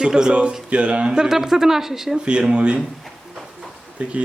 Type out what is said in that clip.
Суперовські такі оранжеві, Зараз треба показати наші ще. Фірмові. Такі.